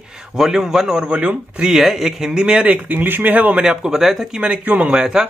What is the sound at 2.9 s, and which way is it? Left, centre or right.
Speech, right.